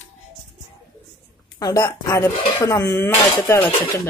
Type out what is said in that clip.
അവിടെ അരപ്പ് നന്നായിട്ട് തിളച്ചിട്ടുണ്ട്.